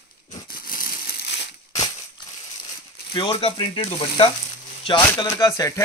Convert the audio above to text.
Pure का printed दुपट्टा, 4 colour का set है।